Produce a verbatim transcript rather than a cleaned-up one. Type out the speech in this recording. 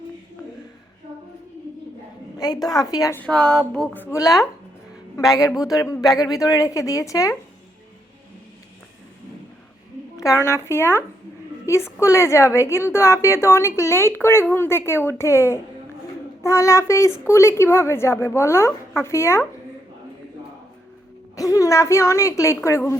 এই তো আফিয়ার সব বুকসগুলা ব্যাগের ভিতরে ব্যাগের ভিতরে রেখে দিয়েছে, কারণ আফিয়া স্কুলে যাবে। কিন্তু আফিয়া তো অনেক লেট করে ঘুম থেকে উঠে, তাহলে আফিয়া স্কুলে কিভাবে যাবে বলো? আফিয়া আফিয়া অনেক লেট করে ঘুম।